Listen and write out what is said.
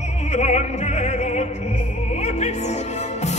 Angelo cutis.